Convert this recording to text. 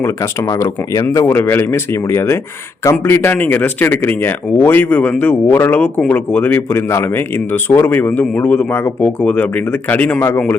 உங்களுக்கு கஷ்டமாக இருக்கும். எந்த ஒரு வேலையுமே செய்ய முடியாது. கம்ப்ளீட்டாக நீங்கள் ரெஸ்ட் எடுக்கிறீங்க. ஓய்வு வந்து ஓரளவுக்கு உங்களுக்கு உதவி புரிந்தாலுமே இந்த சோர்வை வந்து முழுவதுமாக போக்குவது அப்படின்றது கடினமாக உங்களுக்கு.